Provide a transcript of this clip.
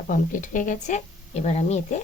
Complete হয়ে গেছে। এবার আমি এতে